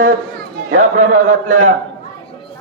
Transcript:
या प्रभागातल्या.